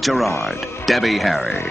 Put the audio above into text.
Gerard, Debbie Harry.